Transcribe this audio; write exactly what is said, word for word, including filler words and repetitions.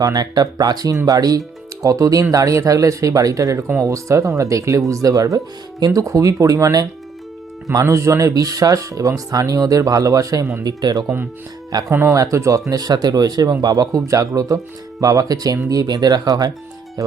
কারণ একটা প্রাচীন বাড়ি কতদিন দাঁড়িয়ে থাকলে সেই বাড়িটার এরকম অবস্থা হয়, তোমরা দেখলে বুঝতে পারবে। কিন্তু খুবই পরিমাণে মানুষজনের বিশ্বাস এবং স্থানীয়দের ভালোবাসা এই মন্দিরটা এরকম এখনও এত যত্নের সাথে রয়েছে। এবং বাবা খুব জাগ্রত, বাবাকে চেন দিয়ে বেঁধে রাখা হয়।